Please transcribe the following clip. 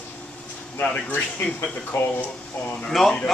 Not agreeing with the call on our No.